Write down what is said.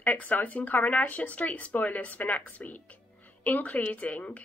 Exciting Coronation Street spoilers for next week, including